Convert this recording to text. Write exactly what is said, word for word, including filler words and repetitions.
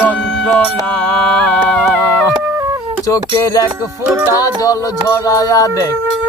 যন্ত্রণা। চোখের এক ফোঁটা জল ঝরায়া দেখ।